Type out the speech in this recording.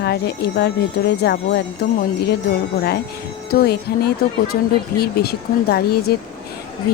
আর এবার ভেতরে যাব একদম মন্দিরের দোরগোড়ায়। তো এখানে তো প্রচণ্ড ভিড়, বেশিক্ষণ দাঁড়িয়ে যে।